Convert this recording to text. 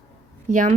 Jam.